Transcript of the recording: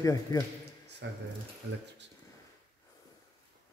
Yeah. Inside the electrics.